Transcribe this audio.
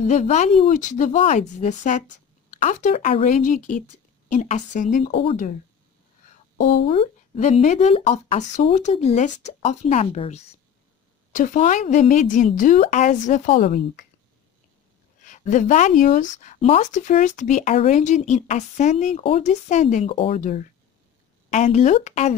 The value which divides the set after arranging it in ascending order, or the middle of a sorted list of numbers. To find the median, do as the following. The values must first be arranged in ascending or descending order, and look at